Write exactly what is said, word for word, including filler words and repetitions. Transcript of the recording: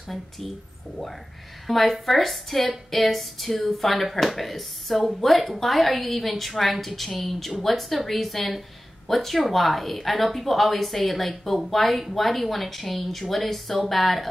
twenty-four. My first tip is to find a purpose. So what, why are you even trying to change? What's the reason? What's your why? I know people always say it like, but why, why do you want to change? What is so bad